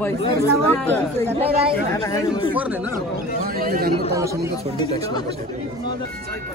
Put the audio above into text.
पर्दैन, जानु तलसम्म त छोडिदियो ट्याक्सीमा।